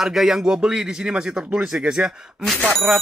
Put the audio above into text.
Harga yang gue beli di sini masih tertulis ya guys ya,